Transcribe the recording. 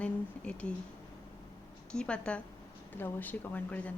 এটি কি পাতা তাহলে অবশ্যই কমেন্ট করে জানাবেন।